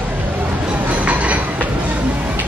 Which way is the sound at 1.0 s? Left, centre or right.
Right.